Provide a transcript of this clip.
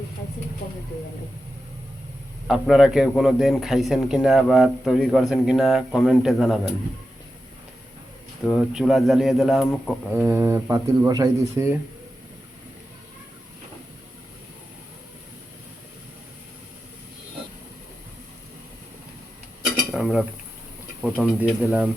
আপনারা কেউ কোনো দিন খাইছেন কিনা বা তৈরি করছেন কিনা কমেন্টে জানাবেন। তো চুলা জ্বালিয়ে দিলাম, পাতিল বসাই দিছি। আমরা প্রথম দিয়ে দিলাম।